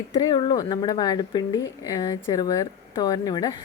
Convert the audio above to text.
ഇത്രയേ ഉള്ളൂ നമ്മുടെ വാഴപ്പിണ്ടി ചെറുപയർ തോരനിവിടെ.